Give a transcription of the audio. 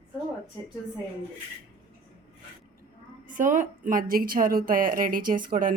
So వచ్చి చూసేయండి. So మజ్జిగ చారు రెడీ చేసుకోవడానికి.